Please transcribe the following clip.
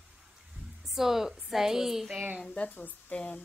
So That was sahii then, that was then.